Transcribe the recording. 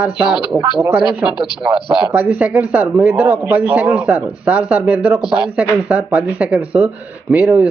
Sir ఒక్క నిమిషం, ఒక 10 సెకండ్స్ సార్, మీ ఇద్దరు ఒక 10 seconds sir. Sir మీ ఇద్దరు ఒక 10 seconds sir, 10 seconds. మీరు.